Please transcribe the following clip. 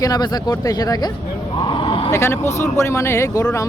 কেনা বেচা করতে এসে থাকে। এখানে প্রচুর পরিমাণে গরুর।